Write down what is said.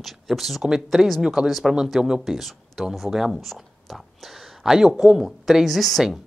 Eu preciso comer 3.000 calorias para manter o meu peso, então eu não vou ganhar músculo. Tá? Aí eu como 3.100.